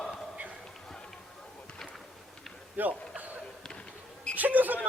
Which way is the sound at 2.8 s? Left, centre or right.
Right.